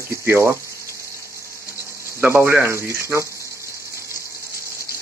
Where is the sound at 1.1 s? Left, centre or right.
Right.